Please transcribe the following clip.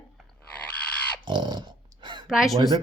প্রায় সুস্থ।